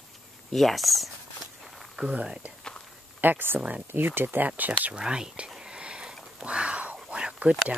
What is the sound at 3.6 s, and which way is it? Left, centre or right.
Speech, right.